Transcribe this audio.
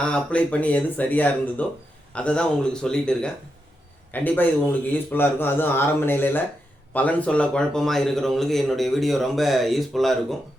நான் அப்ளை பண்ணி எது சரியாக இருந்ததோ அதை தான் உங்களுக்கு சொல்லிகிட்டு இருக்கேன். கண்டிப்பாக இது உங்களுக்கு யூஸ்ஃபுல்லாக இருக்கும். அதுவும் ஆரம்ப நிலையில் பலன் சொல்ல குழப்பமாக இருக்கிறவங்களுக்கு என்னுடைய வீடியோ ரொம்ப யூஸ்ஃபுல்லாக இருக்கும்.